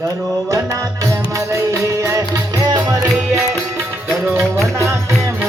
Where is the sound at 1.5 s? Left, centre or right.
Right.